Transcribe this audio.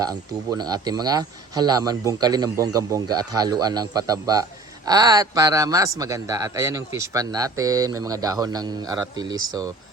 Ang tubo ng ating mga halaman, bungkalin ng bonggang-bongga at haluan ng pataba. At para mas maganda, at ayan yung fish pan natin, may mga dahon ng aratilis. So,